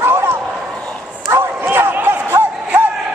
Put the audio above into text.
Throw it out. Throw it. Yes, cut, cut.